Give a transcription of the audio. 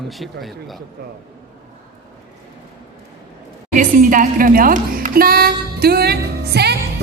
장식하였다. 하겠습니다. 그러면 하나, 둘, 셋.